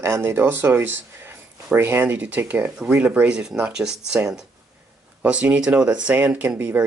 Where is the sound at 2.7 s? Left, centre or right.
Centre.